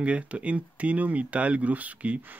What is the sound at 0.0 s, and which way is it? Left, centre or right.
Speech, right.